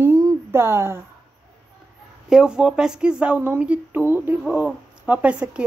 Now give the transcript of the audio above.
Linda! Eu vou pesquisar o nome de tudo e vou. Olha essa aqui.